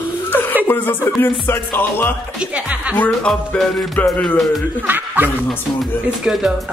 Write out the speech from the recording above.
What is this, Indian sex hotline? Yeah. We're up very, very late. That does not smell good. It's good though.